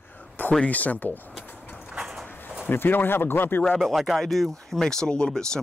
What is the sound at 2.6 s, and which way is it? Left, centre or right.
Speech, left.